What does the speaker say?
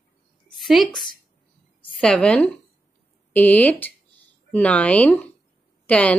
6, 7, 8, 9, 10.